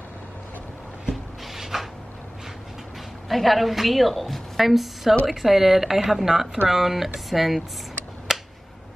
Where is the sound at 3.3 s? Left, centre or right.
Centre.